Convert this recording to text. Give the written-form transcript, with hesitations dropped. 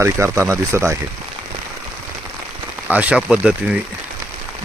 करताना दिसत आहे. अशा पद्धतीने.